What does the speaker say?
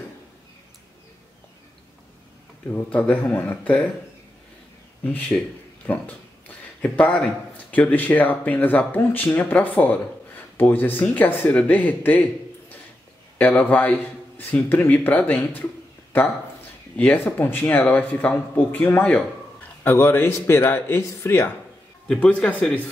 Eu vou estar derramando até encher. Pronto. Reparem que eu deixei apenas a pontinha para fora, pois assim que a cera derreter, ela vai se imprimir para dentro, tá? E essa pontinha ela vai ficar um pouquinho maior. Agora é esperar esfriar. Depois que a cera